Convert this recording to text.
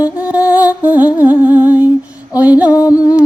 ย โอ้ยลม